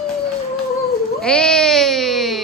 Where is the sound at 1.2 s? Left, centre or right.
Centre.